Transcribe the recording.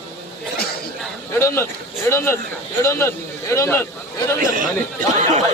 700, 700, 700, 700, 700.